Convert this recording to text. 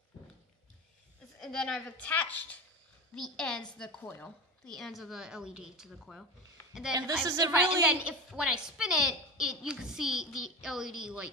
And then I've attached the ends of the coil, the ends of the LED to the coil. And then And this is a really when I spin it, you can see the LED light.